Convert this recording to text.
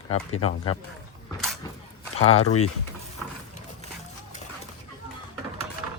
ครับพี่น้องครับ พารุย